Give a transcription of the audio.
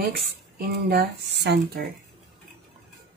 Mix in the center.